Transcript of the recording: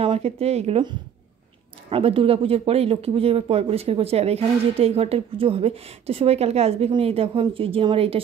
আমার ক্ষেত্রে এইগুলো আবার দুর্গা পুজোর পরে এই লক্ষ্মী পুজো এবার পরিষ্কার করছে। আর এখানে যেহেতু এই ঘরটার পুজো হবে, তো সবাই কালকে আসবে। এখানে এই দেখো আমি আমার এইটা।